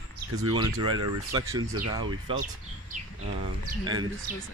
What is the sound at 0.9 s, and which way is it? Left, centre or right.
Speech, centre.